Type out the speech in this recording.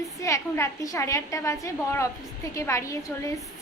এখন রাত্রি 8:30 বাজে, বর অফিস থেকে বাড়িয়ে চলে এসছে।